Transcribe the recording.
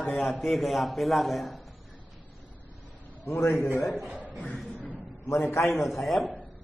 ગયા, તે ગયા, પેલા ગયા, હું રહી ગયો એમ, મને કાંઈ ન થાય એમ.